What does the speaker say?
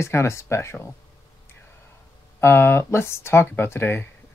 It's kind of special. Let's talk about today.